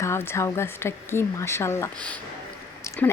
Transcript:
ঝাউ গাছটা কি মাশাল্লাহ, মানে।